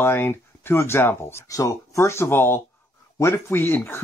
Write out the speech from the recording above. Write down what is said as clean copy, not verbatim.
Find two examples. So first of all, what if we